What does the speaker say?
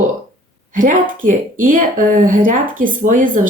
Грядки і грядки свої завжди.